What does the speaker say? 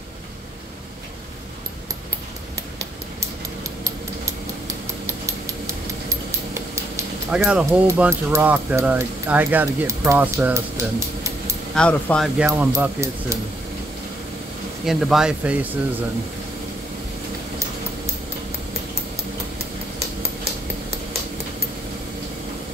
I got a whole bunch of rock that I got to get processed and out of 5-gallon buckets and into bifaces, and